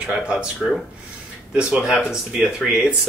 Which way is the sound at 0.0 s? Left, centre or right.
Centre.